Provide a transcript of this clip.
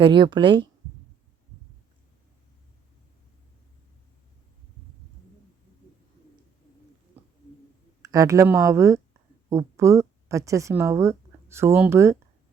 கறிவேப்பிலை, கடலை மாவு, உப்பு, பச்சரிசி மாவு, சோம்பு.